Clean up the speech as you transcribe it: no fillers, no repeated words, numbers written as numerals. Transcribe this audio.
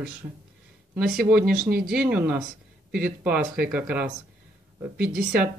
На сегодняшний день у нас перед Пасхой как раз 50.